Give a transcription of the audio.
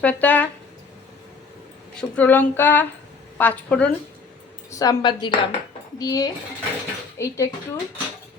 পাতা, শুকনো লঙ্কা, পাঁচফোড়ন, সাম্বার দিলাম। দিয়ে এইটা একটু।